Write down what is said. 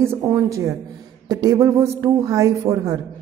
His own chair. The table was too high for her.